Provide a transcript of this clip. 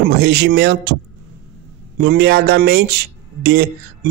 Regimento, nomeadamente de.